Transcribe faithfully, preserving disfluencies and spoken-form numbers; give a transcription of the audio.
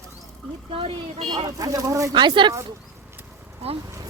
इतक्यावर कशाला? I sir. हा?